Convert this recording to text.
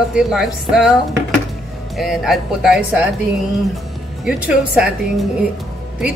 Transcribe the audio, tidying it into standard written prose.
Healthy Lifestyle. And add po tayo sa ating YouTube, sa ating Twitter.